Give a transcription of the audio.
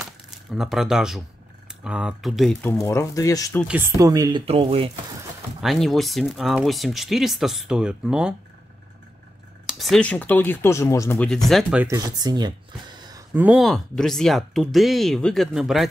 на продажу Today Tomorrow две штуки, 100 миллилитровые. Они 8 400 стоят, но в следующем каталоге их тоже можно будет взять по этой же цене. Но, друзья, Today выгодно брать.